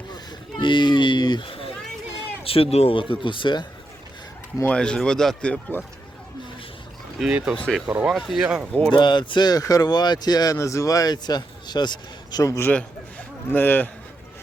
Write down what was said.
І чудово тут усе. Майже вода тепла. І це все Хорватія, город. Да, це Хорватія називається. Зараз, щоб вже не.